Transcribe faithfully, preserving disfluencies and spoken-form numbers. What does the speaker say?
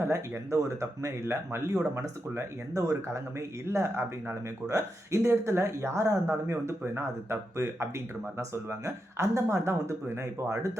எந்த ஒரு தப்புமே இல்லை, மல்லியோட மனசுக்குள்ள எந்த ஒரு கலங்கமே இல்லை அப்படின்னாலுமே கூட இந்த இடத்துல யாரா இருந்தாலுமே வந்து பார்த்தீங்கன்னா அது தப்பு அப்படின்ற மாதிரி தான் சொல்லுவாங்க. அந்த மாதிரி தான் வந்து பார்த்தீங்கன்னா இப்போ அடுத்த.